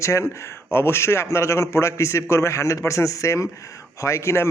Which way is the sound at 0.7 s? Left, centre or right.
Left.